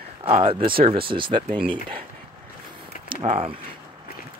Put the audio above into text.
the services that they need.